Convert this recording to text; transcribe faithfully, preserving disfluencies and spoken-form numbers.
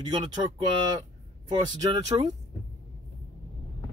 You gonna talk uh, for Sojourner Truth?